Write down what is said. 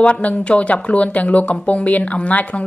គាត់នឹងចូលចាប់ខ្លួនទាំងលោកកំពុងមានអំណាចក្នុង។